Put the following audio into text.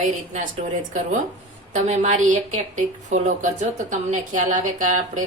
કઈ રીતના સ્ટોરેજ કરવો. તમે મારી એક એક ટ્રીક ફોલો કરજો તો તમને ખ્યાલ આવે કે આપણે.